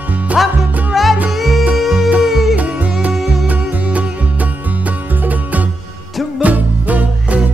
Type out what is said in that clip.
I'm getting ready to move ahead.